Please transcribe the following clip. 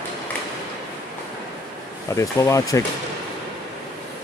Tady je Slováček.